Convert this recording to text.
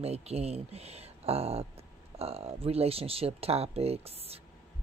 Making, relationship topics.